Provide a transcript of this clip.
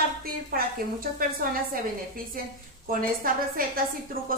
Compartir para que muchas personas se beneficien con estas recetas y trucos.